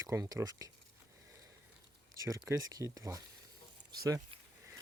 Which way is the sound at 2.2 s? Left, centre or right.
Right.